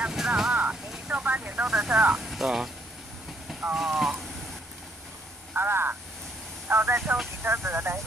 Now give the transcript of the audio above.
知道啊，你坐8点多的车。对啊。哦，好啦，那我在冲洗车子了，等一下。